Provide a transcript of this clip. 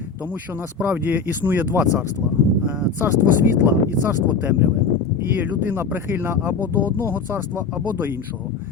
Тому що насправді існує два царства: царство світла і царство темряви. І людина прихильна або до одного царства, або до іншого.